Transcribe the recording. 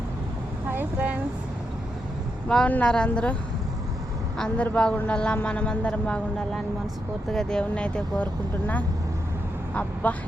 Hi friends, బాగున్నారు అందరూ? అందరు బాగుండాలా, మనమందరం బాగుండాలా అని మనస్ఫూర్తిగా దేవుణ్ణి అయితే కోరుకుంటున్నా. అబ్బా.